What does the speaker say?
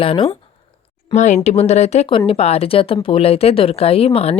మా ఇంటి ముందరైతే కొన్ని పారిజాతం పూలైతే దొరికాయి. మార్నింగ్.